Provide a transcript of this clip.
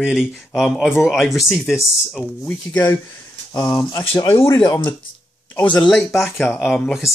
Really, I received this a week ago. Actually, I ordered it on the. I was a late backer. Like I